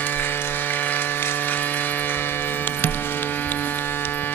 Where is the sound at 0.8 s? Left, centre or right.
Left.